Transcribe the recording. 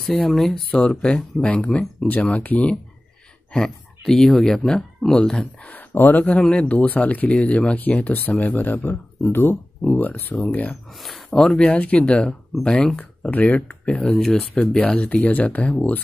जैसे हमने 100 रुपये बैंक में जमा किए हैं तो ये हो गया अपना मूलधन। और अगर हमने 2 साल के लिए जमा किए हैं तो समय बराबर 2 वर्ष हो गया। और ब्याज की दर बैंक रेट पे जो इस पर ब्याज दिया जाता है वो।